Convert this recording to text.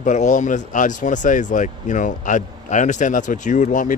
But all I just want to say is, like, you know, I understand that's what you would want me